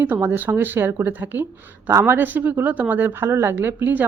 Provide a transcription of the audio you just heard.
তোমাদের সঙ্গে শেয়ার করে থাকি। তো আমার রেসিপিগুলো তোমাদের ভালো লাগলে প্লিজ।